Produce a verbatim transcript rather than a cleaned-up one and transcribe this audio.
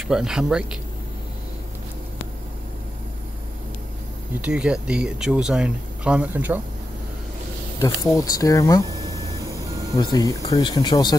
Button handbrake. You do get the dual zone climate control, the Ford steering wheel with the cruise control setting.